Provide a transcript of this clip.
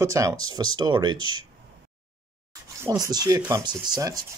Cutouts for storage. Once the shear clamps had set,